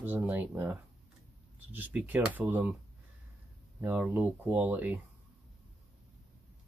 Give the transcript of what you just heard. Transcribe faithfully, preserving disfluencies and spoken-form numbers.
It was a nightmare. So just be careful of them, they are low quality.